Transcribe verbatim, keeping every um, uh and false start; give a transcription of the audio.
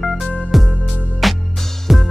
(no speech)